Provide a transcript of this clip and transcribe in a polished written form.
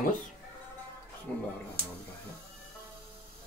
بسم الله الرحمن الرحيم.